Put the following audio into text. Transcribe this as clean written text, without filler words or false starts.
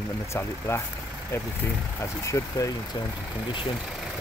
The metallic black, everything as it should be in terms of condition.